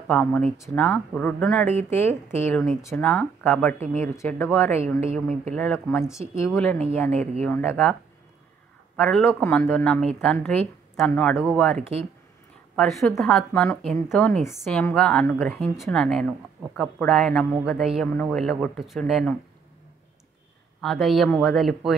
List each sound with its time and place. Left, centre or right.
0.1 s speech: centre
7.1 s speech: right
7.4 s speech: centre
8.9 s speech: centre
20.8 s speech: centre